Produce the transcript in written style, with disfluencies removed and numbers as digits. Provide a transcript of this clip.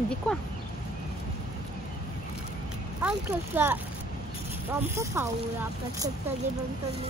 Di qua. Anche se ho un po' paura perché sta diventando.